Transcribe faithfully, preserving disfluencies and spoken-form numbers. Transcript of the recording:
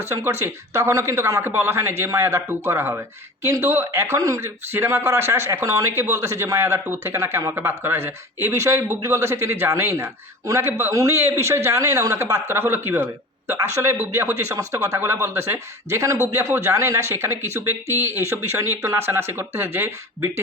পরিশ্রম করছি, তখনও কিন্তু আমাকে বলা হয় না যে মায়াদা টু করা হবে। কিন্তু এখন সিনেমা করা শেষ, এখন অনেকে বলতেছে যে মায়াদা টু থেকে নাকি আমাকে বাদ করা হয়েছে। এই বিষয়ে বুবলি বলতেছে তিনি জানেই না, উনাকে উনি এ বিষয়ে জানেই না উনাকে বাদ করা হলো কীভাবে। তো আসলে বুবলি আপু যে সমস্ত কথাগুলো বলতেছে, যেখানে বুবলি আপু জানে না সেখানে কিছু ব্যক্তি এইসব বিষয় নিয়ে একটু নাচানাচি করতেছে যে।